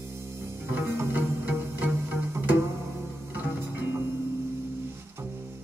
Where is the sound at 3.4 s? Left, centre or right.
Right.